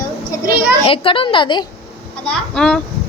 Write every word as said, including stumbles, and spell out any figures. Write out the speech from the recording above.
ఎక్కడుంది అది? అదా. ఆ.